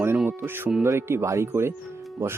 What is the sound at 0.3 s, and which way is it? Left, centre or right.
Speech, right.